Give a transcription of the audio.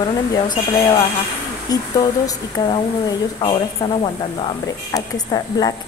Fueron enviados a Playa Baja y todos y cada uno de ellos ahora están aguantando hambre. Aquí está Black.